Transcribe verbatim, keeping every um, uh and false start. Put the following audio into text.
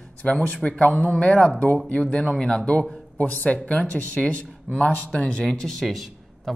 Você vai multiplicar o numerador e o denominador por secante x mais tangente x. Então,